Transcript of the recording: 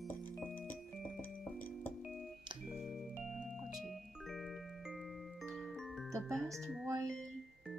하는 거지. The best way.